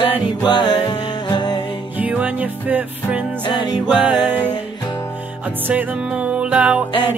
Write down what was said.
Anyway, you and your fit friends anyway. I'd take them all out.